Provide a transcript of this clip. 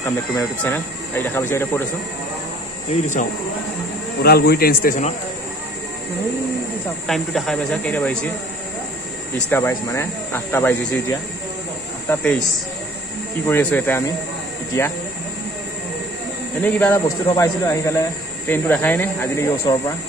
Welcome back to my YouTube channel. এই দেখা পাইছে, এতিয়া ক'ত আছোঁ? এইটো চাওক, ওদালগুৰি ট্ৰেইন ষ্টেচনত। চাওক, টাইমটো দেখাই পাইছে কেইটা বাজিছে? 20টা 22, মানে 8টা 22 হৈছে এতিয়া, 8টা 23। কি কৰি আছোঁ এতিয়া আমি? এতিয়া এনেই কিবা এটা বস্তু থব আহিছিলোঁ, আহি পেলাই ট্ৰেইনটো দেখাই নাই আজিলৈকে ওচৰৰ পৰা।